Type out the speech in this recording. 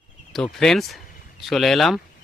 তো ফ্রেন্ডস, চলে এলাম।